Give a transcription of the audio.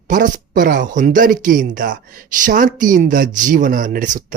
ಪರಸ್ಪರ ಹೊಂದಾಣಿಕೆಯಿಂದ ಶಾಂತಿಯಿಂದ ಜೀವನ ನಡೆಸುತ್ತಾರೆ.